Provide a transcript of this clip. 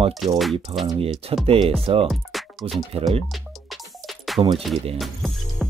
학교 입학한 후에 첫 대회에서 우승패를 거머쥐게 되는.